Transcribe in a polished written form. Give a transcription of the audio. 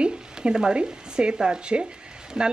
இந்த மாதிரி சேர்த்தாச்சு.